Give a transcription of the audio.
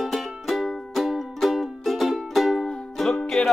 Look at